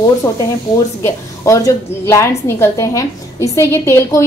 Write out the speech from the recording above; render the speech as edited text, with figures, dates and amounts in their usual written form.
Pores होते हैं, pores और जो ग्लैंड्स निकलते हैं, इससे ये तेल को।